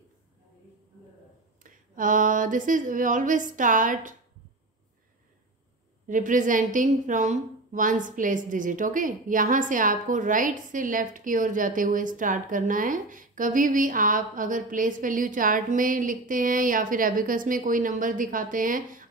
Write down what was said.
This is, we always start representing from ones place digit. Okay, यहाँ से आपको right से लेफ्ट की ओर जाते हुए स्टार्ट करना है। कभी भी आप अगर place value chart में लिखते हैं या फिर एबेकस में कोई नंबर दिखाते हैं,